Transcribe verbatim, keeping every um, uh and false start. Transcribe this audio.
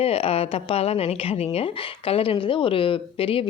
தப்பாலாம் நினைக்காதீங்க. கலருன்றது ஒரு பெரிய.